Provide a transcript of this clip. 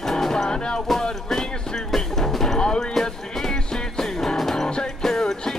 Find out what it means to me. R-E-S-P-E-C-T. Take care of T.